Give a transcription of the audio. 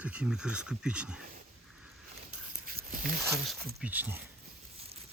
Такі мікроскопічні. Мікроскопічні.